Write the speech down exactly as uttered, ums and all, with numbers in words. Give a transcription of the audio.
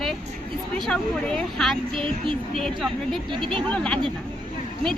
Special করে hug day, kiss day, chocolate day, teddy day এগুলো লাগে না। মেয়েদের।